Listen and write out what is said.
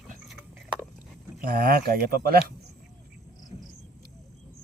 Ah, kaya pa pala.